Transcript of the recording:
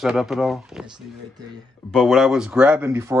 Set up at all? Just leave it right there, yeah. But what I was grabbing before